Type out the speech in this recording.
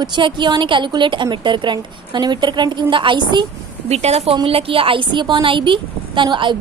پچھیا کی آ اوہنے؟ Calculate emitter current. ہن ایمیٹر کرنٹ کی ہوندا؟ IC۔ بیٹا دا فارمولا کی آ؟ IC IB۔ تہانوں۔